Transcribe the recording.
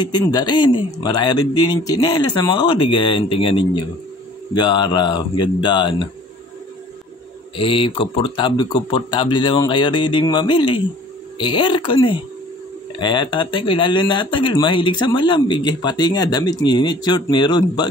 Tinda rin eh. Marami rin din yung tsinelas na mga orig eh. Tingnan ninyo. Garaw, ganda no. Eh, komportable, komportable naman kayo rin mamili. Eh, aircon eh. Kaya tatay ko, lalo na tagal, mahilig sa malamig eh. Pati nga damit, nginit, short, meron, bag.